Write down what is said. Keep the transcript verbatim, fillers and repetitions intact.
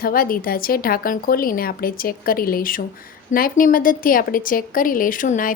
થવા દીધા છે. ઢાંકણ ખોલીને આપણે ચેક કરી લઈશું. નાઈફની મદદથી આપણે ચેક કરી લઈશું. નાઈફ.